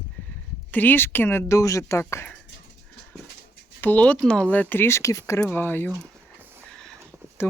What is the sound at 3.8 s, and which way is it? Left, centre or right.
Speech, left.